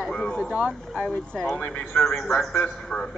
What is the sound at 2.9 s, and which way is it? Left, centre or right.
Speech, centre.